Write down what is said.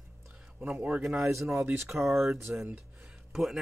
When I'm organizing all these cards and putting